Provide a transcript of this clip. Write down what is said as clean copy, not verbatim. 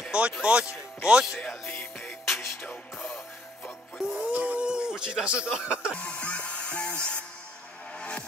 Pojď, pojď, pojď. Počítá se to.